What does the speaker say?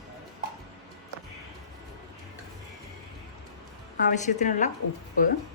ആവശ്യത്തിനുള്ള ഉപ്പ്.